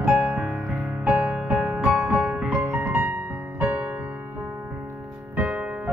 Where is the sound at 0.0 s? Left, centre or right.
Centre.